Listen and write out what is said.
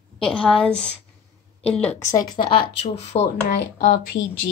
It looks like the actual Fortnite RPG.